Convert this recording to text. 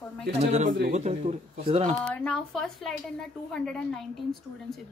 ಎಷ್ಟು ಜನ ಬಂದ್ರಿ ಈಗ ನೀವು? ನಾವು ಫಸ್ಟ್ ಫ್ಲೈಟಿಂದ 219 ಸ್ಟೂಡೆಂಟ್ಸ್.